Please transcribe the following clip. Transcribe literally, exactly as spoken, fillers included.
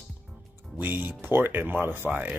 We port and modify.